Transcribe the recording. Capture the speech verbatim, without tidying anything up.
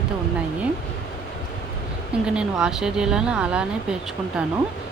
ఉన్నాయి. ఇంకా నేను వాష్ ఏరియాలో అలానే పేర్చుకుంటాను.